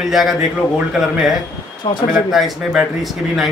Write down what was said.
मिल जाएगा, देख लो gold colour में है। हमें लगता है इसमें बैटरी इसकी भी।